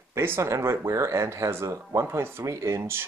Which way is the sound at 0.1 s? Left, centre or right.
Right.